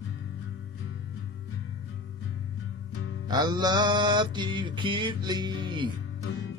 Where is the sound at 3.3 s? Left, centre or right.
Centre.